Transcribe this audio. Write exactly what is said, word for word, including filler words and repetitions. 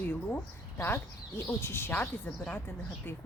Так, і очищати, забирати негатив.